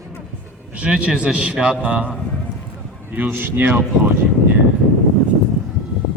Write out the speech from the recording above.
Życie ze świata już nie obchodzi mnie.